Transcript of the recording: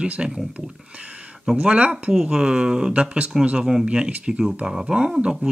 5 ampoules. Donc voilà pour, d'après ce que nous avons bien expliqué auparavant. Donc vous